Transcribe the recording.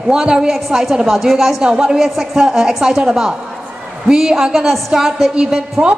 What are we excited about? Do you guys know what are we excited about? We are gonna start the event proper.